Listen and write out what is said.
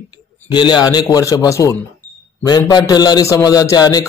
गेल्या अनेक वर्षापासून मेंढपाळ ठेलारी समाजाचे अनेक.